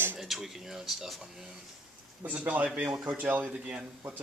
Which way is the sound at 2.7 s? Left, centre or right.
Right.